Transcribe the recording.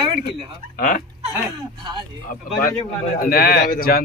हाँ? अब बात नहीं।